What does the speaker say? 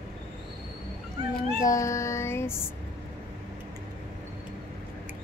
Ayan guys.